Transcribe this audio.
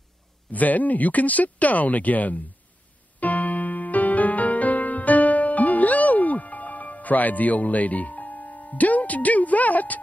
Then you can sit down again." "No!" cried the old lady. "Don't do that!